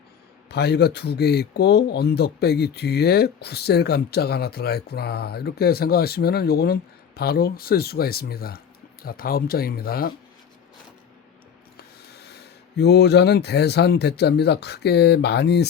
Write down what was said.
바위가 두 개 있고 언덕배기 뒤에 굳셀 감자가 하나 들어가 있구나. 이렇게 생각하시면은 요거는 바로 쓸 수가 있습니다. 자, 다음 장입니다. 요 자는 대산 대자입니다. 크게 많이